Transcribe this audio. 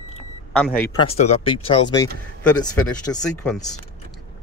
And hey presto, that beep tells me that it's finished its sequence.